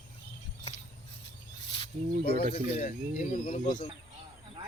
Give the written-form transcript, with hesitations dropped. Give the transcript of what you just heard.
ওই যে ওটা খুলে।